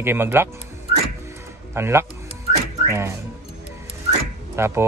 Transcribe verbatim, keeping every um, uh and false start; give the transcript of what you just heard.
Kayo mag-lock. Unlock. Ayan. Tapos,